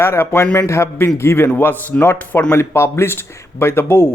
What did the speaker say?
Appointment have been given was not formally published by the board.